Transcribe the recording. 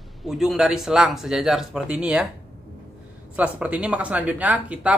ujung dari selang sejajar seperti ini ya. Setelah seperti ini, maka selanjutnya kita